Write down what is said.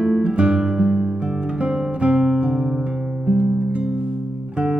(no speech)